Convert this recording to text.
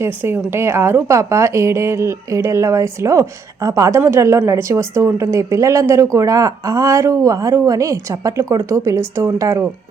చేసి ఉంటే ఆరు పాప 7 ఏళ్ల వయసులో ఆ పాదముద్రల్లో నడిచి వస్తూ ఉంటుంది. పిల్లలందరూ కూడా ఆరు ఆరు అని చప్పట్లు కొడుతూ పిలుస్తూ ఉంటారు.